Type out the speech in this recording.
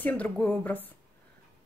Совсем другой образ.